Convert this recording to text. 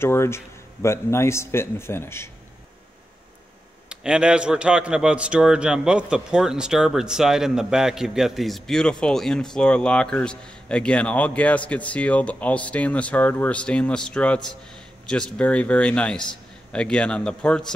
Storage, but nice fit and finish. And as we're talking about storage on both the port and starboard side in the back, you've got these beautiful in-floor lockers. Again, all gasket sealed, all stainless hardware, stainless struts, just very, very nice. Again, on the port